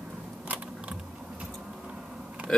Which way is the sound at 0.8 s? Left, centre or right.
Centre.